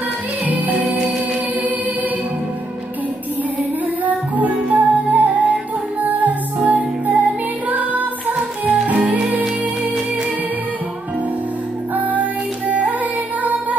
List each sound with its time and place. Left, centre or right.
0.5 s music: right
4.0 s music: right
8.3 s music: right
11.9 s music: right